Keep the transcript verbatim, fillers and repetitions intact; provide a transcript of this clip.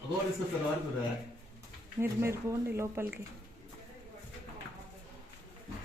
మీరు మీరు పోండి లోపలికి.